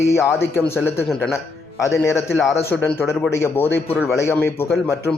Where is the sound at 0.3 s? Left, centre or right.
Left.